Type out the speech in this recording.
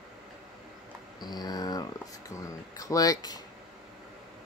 And let's go ahead and click.